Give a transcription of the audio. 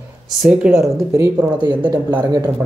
சேக்கிழார் வந்து பெரிய புராணத்தை எந்த டெம்பிள் அரங்கேற்றம்?